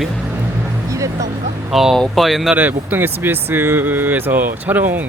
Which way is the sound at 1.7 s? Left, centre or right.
Centre.